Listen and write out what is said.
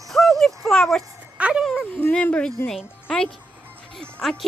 Cauliflower. I don't remember his name. I can't.